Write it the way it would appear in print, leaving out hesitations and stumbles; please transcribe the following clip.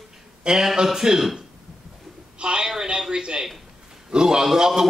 And a 2. Higher in everything. Ooh, I love the